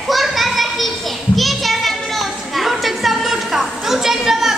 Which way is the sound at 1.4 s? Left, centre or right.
Centre.